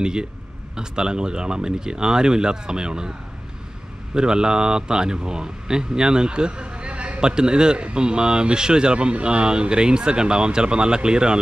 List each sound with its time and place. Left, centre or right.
0.0 s speech: centre
4.1 s speech: centre